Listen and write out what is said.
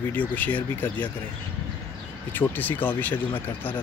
Video को share भी कर दिया करें। ये छोटी सी काविश है जो मैं करता रहता।